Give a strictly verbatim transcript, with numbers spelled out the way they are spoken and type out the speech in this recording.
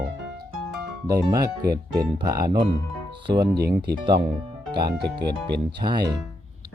ได้มาเกิดเป็นพระอานนท์ส่วนหญิงที่ต้องการจะเกิดเป็นชาย